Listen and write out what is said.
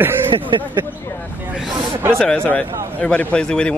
But it's all right, it's all right. Everybody plays the way they want.